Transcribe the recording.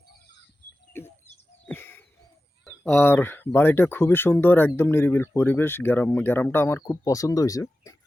আর বাড়িটা খুবই সুন্দর, একদম নিরিবিল পরিবেশ। গ্রামটা আমার খুব পছন্দ হয়েছে।